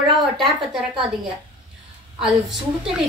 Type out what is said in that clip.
டேப்பை திறக்காதீங்க. அது சுடு தண்ணி.